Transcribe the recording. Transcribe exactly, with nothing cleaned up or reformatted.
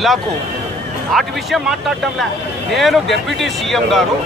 జిల్లాకు వాటి విషయం మాట్లాడటంలే. నేను డిప్యూటీ సీఎం గారు.